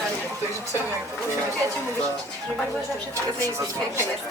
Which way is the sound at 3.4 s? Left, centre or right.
Right.